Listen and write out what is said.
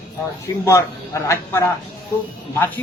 સિમ્બર, રાજપરા, તો માછી.